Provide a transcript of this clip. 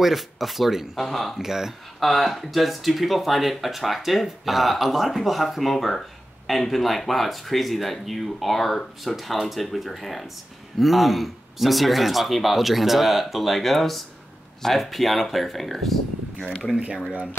Way of flirting. Okay. Do people find it attractive? Yeah. A lot of people have come over and been like, wow, it's crazy that you are so talented with your hands. Let me see your hands. Talking about Hold your hands up. The Legos. I have piano player fingers. All right, I'm putting the camera down.